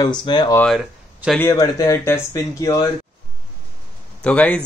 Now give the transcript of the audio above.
उसमें। और चलिए बढ़ते हैं टेस्ट स्पिन की ओर। तो गाइज।